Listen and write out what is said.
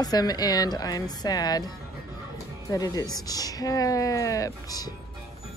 Awesome, and I'm sad that it is chipped.